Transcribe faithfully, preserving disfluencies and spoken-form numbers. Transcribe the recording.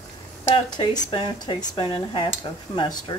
About a teaspoon, teaspoon and a half of mustard.